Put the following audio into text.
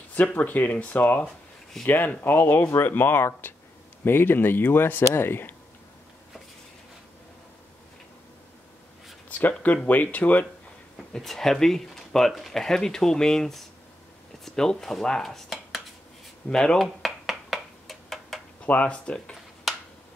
Reciprocating saw. Again, all over it marked, made in the USA. It's got good weight to it. It's heavy, but a heavy tool means it's built to last. Metal, plastic.